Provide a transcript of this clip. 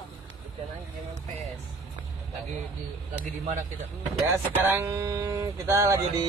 Lagi di mana kita? Ya, sekarang kita lagi di